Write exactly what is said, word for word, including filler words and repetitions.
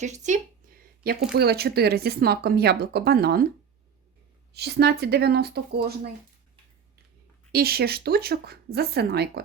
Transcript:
Я купила чотири зі смаком яблуко-банан, шістнадцять дев'яносто кожний. І ще штучок засинайко.